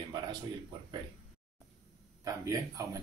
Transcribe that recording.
embarazo y el puerperio. También aumenta.